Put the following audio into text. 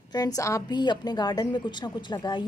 Friends, आप भी अपने गार्डन में कुछ ना कुछ लगाइए।